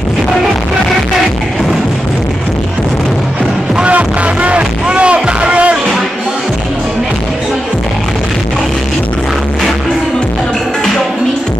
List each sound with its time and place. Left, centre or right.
4.4 s music: right